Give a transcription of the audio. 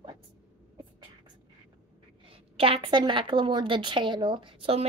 Jackson McLemore, the channel. So